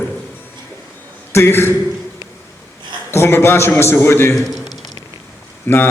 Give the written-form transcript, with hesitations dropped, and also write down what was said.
Тих, кого ми бачимо сьогодні на